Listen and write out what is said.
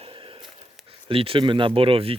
Liczymy na borowiki.